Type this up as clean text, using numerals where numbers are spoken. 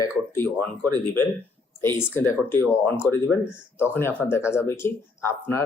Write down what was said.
রেকর্ডটি অন করে দিবেন, এই স্ক্রিন রেকর্ডটি অন করে দিবেন, তখনই আপনার দেখা যাবে কি আপনার।